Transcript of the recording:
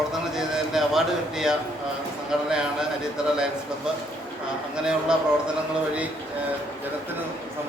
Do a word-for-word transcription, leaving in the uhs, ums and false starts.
പ്രവർത്തനങ്ങൾ ചെയ്തതിന്റെ അവാർഡ് കിട്ടിയ ആ, സംഘടനയാണ് അരുവിത്തുറ ലയൺസ് ക്ലബ്ബ്. ആ, അങ്ങനെയുള്ള പ്രവർത്തനങ്ങൾ വഴി ആ, ജനത്തിന്.